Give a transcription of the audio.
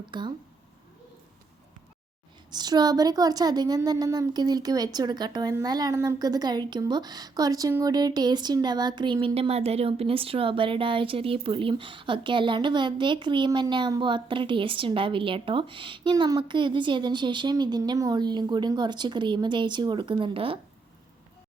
കൊടുക്കാം. സ്ട്രോബെറി കുറച്ചധികം തന്നെ നമുക്കിതിലേക്ക് വെച്ച് കൊടുക്കാം കേട്ടോ. എന്നാലാണ് നമുക്കിത് കഴിക്കുമ്പോൾ കുറച്ചും കൂടി ടേസ്റ്റ് ഉണ്ടാവുക. ക്രീമിന്റെ മധുരവും പിന്നെ സ്ട്രോബെറിയുടെ ആ ചെറിയ പുളിയും ഒക്കെ. അല്ലാണ്ട് വെറുതെ ക്രീം തന്നെ ആകുമ്പോൾ അത്ര ടേസ്റ്റ് ഉണ്ടാവില്ല കേട്ടോ. ഇനി നമുക്ക് ഇത് ചെയ്തതിന് ശേഷം ഇതിന്റെ മുകളിലും കൂടിയും കുറച്ച് ക്രീം തേച്ച് കൊടുക്കുന്നുണ്ട്.